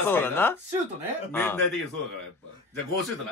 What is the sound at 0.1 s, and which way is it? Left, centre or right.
Speech, centre.